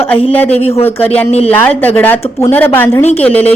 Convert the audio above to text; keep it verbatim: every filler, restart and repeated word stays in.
अहिल्यादेवी होळकर यांनी लाल दगडात पुनर्बांधणी केलेले.